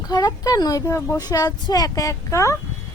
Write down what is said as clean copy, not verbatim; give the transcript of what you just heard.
খারাপ কেন? এইভাবে বসে আছো একা একা?